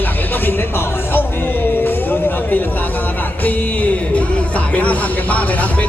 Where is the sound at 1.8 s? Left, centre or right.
Left.